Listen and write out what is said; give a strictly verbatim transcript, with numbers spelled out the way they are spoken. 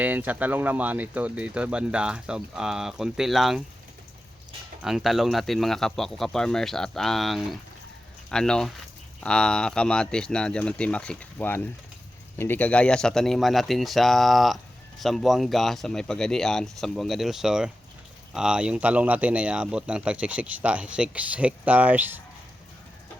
Then sa talong naman ito dito banda, so ah, konti lang ang talong natin mga kapwa ko ka-farmers at ang ano ah, kamatis na Diamante Max six one. Hindi kagaya sa taniman natin sa Zamboanga, sa may Pagadian, sa Zamboanga del Sur. Ah, yung talong natin ay abot ng tag six hectares.